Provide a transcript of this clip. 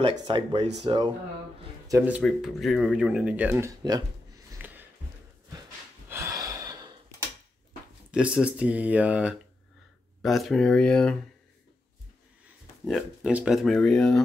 Like sideways, so. Oh, okay. So I'm just redoing it again. Yeah. This is the bathroom area. Yeah, nice bathroom area.